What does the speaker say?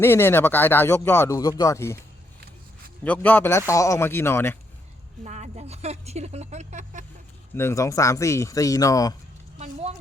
นี่เนี่ยประกายดาวยกยอดดูยกยอดที ยกยอดไปแล้วตอออกมากี่หนอเนี่ย นานจังทีละนั้น หนึ่งสองสามสี่สี่หนอ มันม่วง